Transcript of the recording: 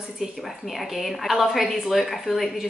To take it with me again. I love how these look. I feel like they just